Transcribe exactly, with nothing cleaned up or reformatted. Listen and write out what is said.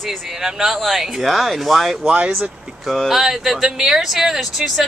Easy, and I'm not lying. Yeah, and why why is it? Because Uh, the, the mirrors here, there's two sets.